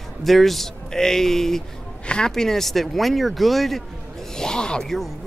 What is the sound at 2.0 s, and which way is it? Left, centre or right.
Speech, centre.